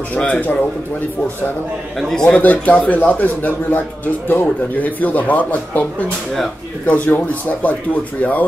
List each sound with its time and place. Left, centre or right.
0.3 s a man's voice: left
2.0 s a man's voice: centre
2.2 s a man's voice: left